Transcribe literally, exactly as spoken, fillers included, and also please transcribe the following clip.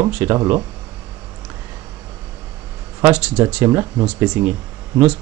সেটা হলো, ফার্স্ট যাচ্ছি আমরা নো স্পেসিংয়ে। নো।